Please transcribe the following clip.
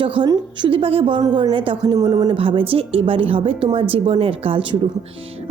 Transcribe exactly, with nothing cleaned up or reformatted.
যখন সুদীপাকে বরণ করে নেয় তখনই মনে মনে ভাবে যে এবারই হবে তোমার জীবনের কাল শুরু।